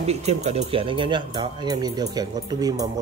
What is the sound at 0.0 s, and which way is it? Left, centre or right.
Speech, right.